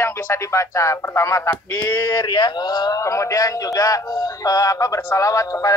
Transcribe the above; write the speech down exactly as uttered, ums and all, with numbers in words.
Yang bisa dibaca. Pertama takbir ya, kemudian juga eh, apa bersalawat kepada